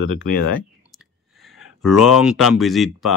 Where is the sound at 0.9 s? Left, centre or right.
Centre.